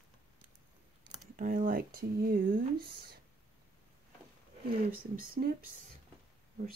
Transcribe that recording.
I like to use either some snips or